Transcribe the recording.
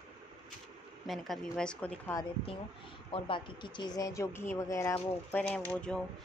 मैंने कहा व्यूअर्स को दिखा देती हूँ। और बाकी की चीज़ें जो घी वगैरह वो ऊपर हैं, वो जो।